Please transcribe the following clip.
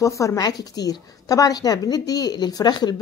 توفر معاكي كتير. طبعا إحنا بندي للفراخ.